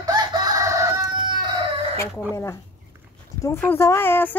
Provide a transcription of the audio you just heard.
Estão comendo a... Que confusão é essa,